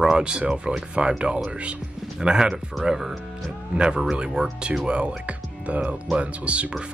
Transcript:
Garage sale for like $5. And I had it forever. It never really worked too well. Like the lens was super